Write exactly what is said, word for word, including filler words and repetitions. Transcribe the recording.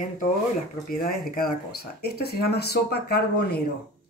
Todas las propiedades de cada cosa. Esto se llama sopa carbonero.